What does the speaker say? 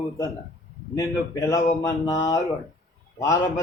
నిన్ను పిలవమన్నారు.